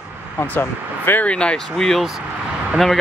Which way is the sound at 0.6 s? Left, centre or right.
Left.